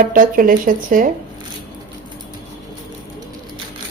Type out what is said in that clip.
চলে এসেছে।